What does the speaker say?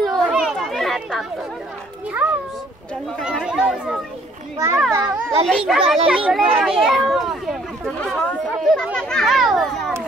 Guarda, la lingua, la lingua. Ciao.